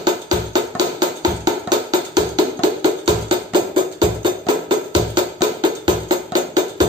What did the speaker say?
(no speech)